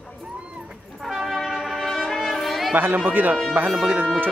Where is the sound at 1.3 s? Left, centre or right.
Centre.